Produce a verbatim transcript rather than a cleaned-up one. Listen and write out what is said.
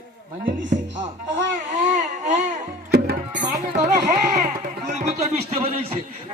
মানে নিছিস? হ্যাঁ। মানে বাবা হ্যাঁ। তুই তো বুঝতে পেরেছে।